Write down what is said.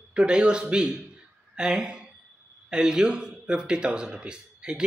To divorce B and I will give 50,000 rupees. I